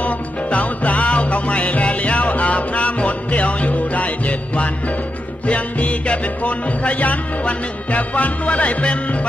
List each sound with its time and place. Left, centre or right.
0.0 s music: left